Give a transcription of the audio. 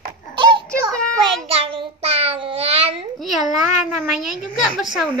Kok pegang tangan? Iyalah, namanya juga bersaudara.